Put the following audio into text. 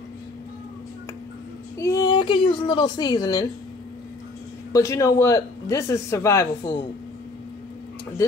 Yeah, I could use a little seasoning. But you know what? This is survival food.